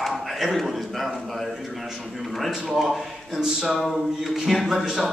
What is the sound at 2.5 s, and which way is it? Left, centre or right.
Speech, centre.